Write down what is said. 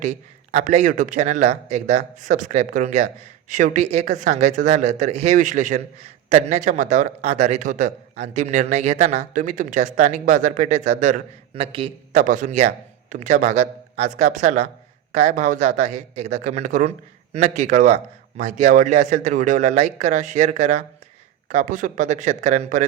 आपल्या यूट्यूब चॅनलला एकदा सबस्क्राईब करून घ्या. शेवटी एकच सांगायचं झालं तर हे विश्लेषण तज्ज्ञाच्या मतावर आधारित होतं. अंतिम निर्णय घेताना तुम्ही तुमच्या स्थानिक बाजारपेठेचा दर नक्की तपासून घ्या. तुमच्या भागात आज कापसाला काय भाव जात आहे, एकदा कमेंट करून नक्की कळवा. माहिती आवडली असेल तर व्हिडिओला लाईक करा, शेअर करा. कापूस उत्पादक शेतकऱ्यांपर्यंत.